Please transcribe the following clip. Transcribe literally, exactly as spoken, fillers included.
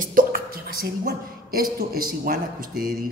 ¿Esto a qué va a ser igual? Esto es igual a que usted diga.